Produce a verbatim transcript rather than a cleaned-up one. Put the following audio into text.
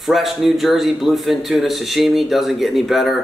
Fresh New Jersey bluefin tuna sashimi doesn't get any better.